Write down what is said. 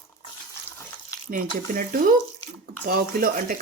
నేను చెప్పినట్టు పావు కిలో అంటే.